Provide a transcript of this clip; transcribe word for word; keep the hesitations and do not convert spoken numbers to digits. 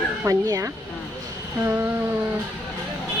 മഞ്ഞയാ. ആ.